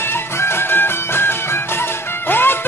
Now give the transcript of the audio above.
(no speech)